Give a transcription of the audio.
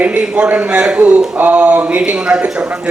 రెండు ఇంపార్టెంట్ మేరకు మీటింగ్ ఉన్నట్టు చెప్పడం.